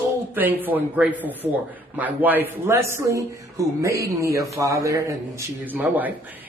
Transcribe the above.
Thankful and grateful for my wife, Leslie, who made me a father, and she is my wife.